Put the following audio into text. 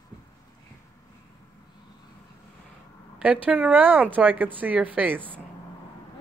Okay, turn around so I can see your face.